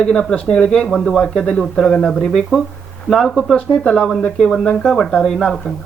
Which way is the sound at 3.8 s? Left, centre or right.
Centre.